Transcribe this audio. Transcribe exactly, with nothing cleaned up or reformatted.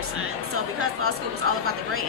So because law school was all about the gray